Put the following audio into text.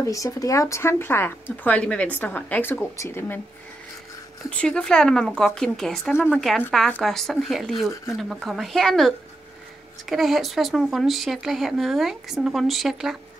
Vise jer, for det er jo tandplejer. Nu prøver jeg lige med venstre hånd. Jeg er ikke så god til det, men på tykkefladerne må man godt give den gas. Der må man gerne bare gøre sådan her lige ud. Men når man kommer herned, så skal det helst være sådan nogle runde cirkler hernede, ikke? Sådan nogle runde cirkler.